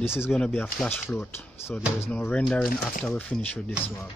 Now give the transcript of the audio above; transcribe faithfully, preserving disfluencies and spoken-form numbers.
This is gonna be a flash float, so there is no rendering after we finish with this wall.